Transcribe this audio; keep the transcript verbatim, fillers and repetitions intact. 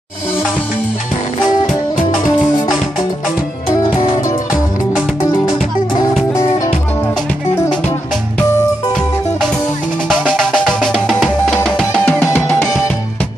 (no speech)